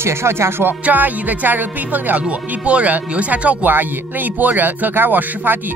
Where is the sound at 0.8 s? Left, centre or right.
Right.